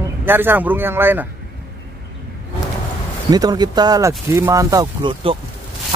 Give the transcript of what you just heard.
Nyari sarang burung yang lain lah. Ini teman kita lagi mantau glodok.